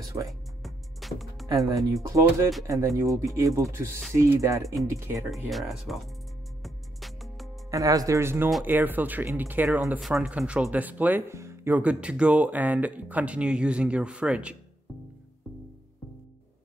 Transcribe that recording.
This way. And then you close it, and then you will be able to see that indicator here as well. And as there is no air filter indicator on the front control display, you're good to go and continue using your fridge.